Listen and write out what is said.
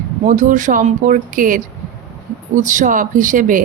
মধুর সম্পর্কের উৎসব হিসেবে।